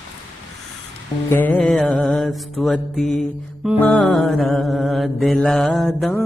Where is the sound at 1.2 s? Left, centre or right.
Centre.